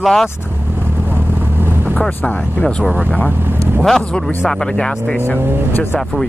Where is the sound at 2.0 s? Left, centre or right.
Left.